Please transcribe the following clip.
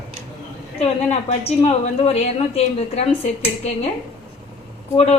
அடுத்து வந்து நான் பஜ்ஜி மாவு வந்து ஒரு 250 கிராம் சேர்த்திருக்கேங்க. கூட.